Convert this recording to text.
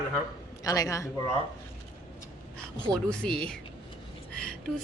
นะครับ อะไรคะ ปูปลาร้า โอ้โห ดูสี ดู